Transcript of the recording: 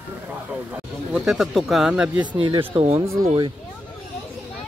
Вот этот тукан, объяснили, что он злой.